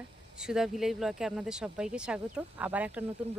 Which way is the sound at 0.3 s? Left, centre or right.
Centre.